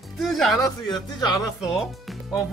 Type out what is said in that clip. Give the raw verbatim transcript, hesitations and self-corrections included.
뜨지 않았습니다. 뜨지 않았어. 어.